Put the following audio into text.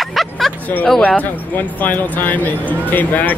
So oh well. One final time, and you came back.